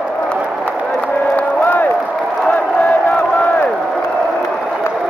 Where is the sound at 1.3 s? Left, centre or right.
Left.